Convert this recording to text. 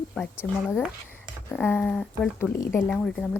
പച്ചമുളക്, വെളുത്തുള്ളി ഇതെല്ലാം കൂടിയിട്ട് നമ്മൾ.